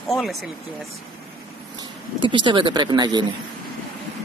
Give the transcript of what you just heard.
Όλες οι ηλικίες. Τι πιστεύετε πρέπει να γίνει;